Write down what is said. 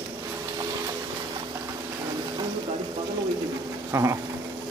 हाँ।